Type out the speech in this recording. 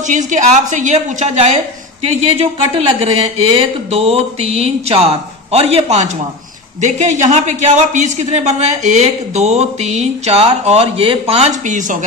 चीज के आपसे ये पूछा जाए कि ये जो कट लग रहे हैं 1 2 3 4 और ये पांचवा, देखिए यहां पे क्या हुआ, पीस कितने बन रहे हैं, 1 2 3 4 और ये 5 पीस हो गए।